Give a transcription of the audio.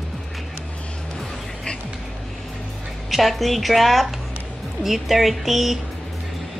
Chocolate drop, you 30.